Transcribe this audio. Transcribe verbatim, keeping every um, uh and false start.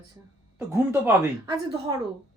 তো ঘুম তো পাবেই। আচ্ছা ধরো।